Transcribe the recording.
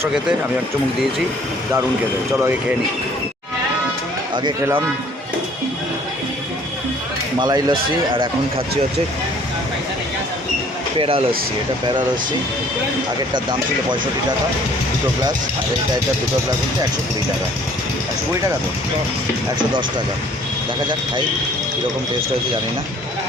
খেতে আমি এক চুমুক দিয়েছি, দারুণ খেতে। চলো আগে খেয়ে নিই। আগে খেলাম মালাই লস্যি, আর এখন খাচ্ছি হচ্ছে পেড়া লস্যি। এটা পেড়া লস্যি। আগেরটার দাম ছিল 65 টাকা দুটো গ্লাস, আর এটা দুটো গ্লাস হচ্ছে 120 টাকা। 120 টাকা তো 110 টাকা। দেখা যাক খাই কীরকম টেস্ট হয়েছে জানি না।